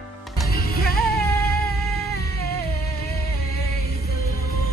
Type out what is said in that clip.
Praise the Lord.